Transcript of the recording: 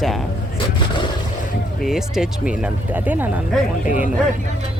Wastage ಮೀನಂತೆ. ಅದೇ ನಾನು ಅಂದ್ಕೊಂಡೆ ಏನು.